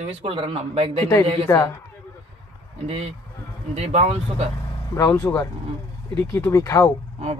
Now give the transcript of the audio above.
স্কুলটার নাম বাইক। কিতা এটি, কিতা? এটি brown sugar. Brown sugar. এটি কি তুমি খাও?